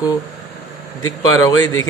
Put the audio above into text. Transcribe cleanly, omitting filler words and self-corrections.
को दिख पा रहा होगा, ये देखिए।